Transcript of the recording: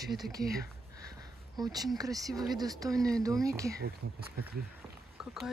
Такие очень красивые, достойные домики. Окна посмотри. Какая